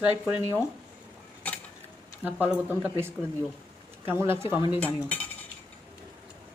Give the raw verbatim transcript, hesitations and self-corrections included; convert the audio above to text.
Subscribe করে নিও আর follow বোতামটা press করে দিও। কেমন লাগছে কমেন্টে জানিও।